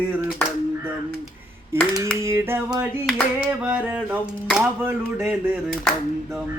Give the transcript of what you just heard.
നിർബന്ധം, ഈടവഴിയേ വരണം അവളുടെ നിർബന്ധം.